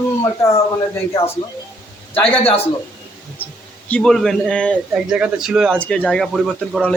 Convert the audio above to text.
একটা মানে ব্যাংকে আসলো, জায়গাতে আসলো। আচ্ছা, কি বলবেন, এক জায়গাতে ছিল, আজকে জায়গা পরিবর্তন করা হলো।